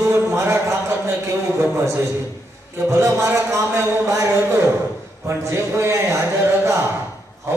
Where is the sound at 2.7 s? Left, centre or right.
Right.